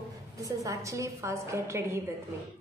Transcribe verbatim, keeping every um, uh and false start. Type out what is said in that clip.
This is actually first get ready with me.